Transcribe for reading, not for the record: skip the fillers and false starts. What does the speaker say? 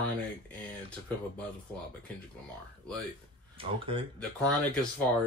Chronic and To Pimp a Butterfly by Kendrick Lamar. Like, okay. The Chronic as far